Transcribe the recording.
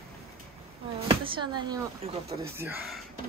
私は何も。よかったですよ。